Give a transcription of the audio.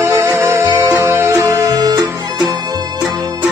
(no speech)